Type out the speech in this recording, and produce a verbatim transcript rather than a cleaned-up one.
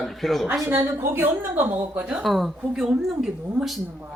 필요도 없어. 아니 나는 고기 없는 거 먹었거든. 어. 고기 없는 게 너무 맛있는 거야.